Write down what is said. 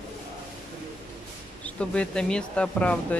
Чтобы это место оправдывать.